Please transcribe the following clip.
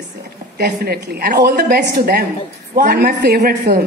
Definitely. And all the best to them. One of my favorite films.